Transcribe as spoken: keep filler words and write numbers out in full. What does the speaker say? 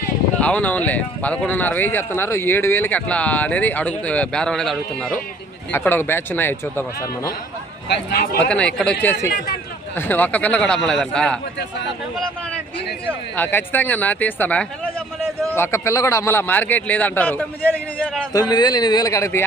అవునవునులే, పదకొండున్నర వెయ్యి చెప్తున్నారు. ఏడు వేలకి అట్లా అనేది అడుగుతూ బేరం అనేది అడుగుతున్నారు. అక్కడ ఒక బ్యాచ్ ఉన్నాయి, చూద్దాం ఒకసారి మనం. ఓకేనా? ఇక్కడ వచ్చేసి ఒక్క పిల్ల కూడా అమ్మలేదంట. ఆ, ఖచ్చితంగా నా తీస్తానా? ఒక్క పిల్ల కూడా అమ్మలా, మార్కెట్ లేదంటారు. తొమ్మిది వేలు ఎనిమిది వేలు కడిగితే.